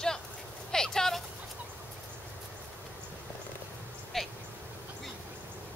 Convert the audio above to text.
Jump. Hey, tunnel. Hey.